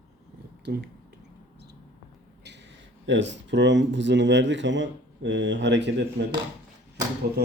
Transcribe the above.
Yaptım. Evet, program hızını verdik ama hareket etmedi. Çünkü.